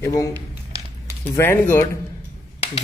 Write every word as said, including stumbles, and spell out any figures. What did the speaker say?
এবং ভ্যানগার্ড।